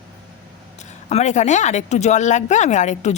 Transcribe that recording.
আমার এখানে আর একটু জল লাগবে, আমি আর একটু।